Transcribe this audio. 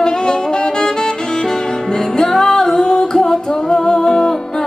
を願うこと。